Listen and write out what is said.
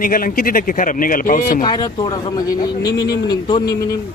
निघाला आणि किती टक्के खराब निघाला पावसामुळे? ते काय रे, थोडासा म्हणजे निमी निम निघतो, निमी निम.